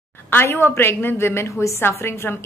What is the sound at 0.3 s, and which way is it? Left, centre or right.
Speech, left.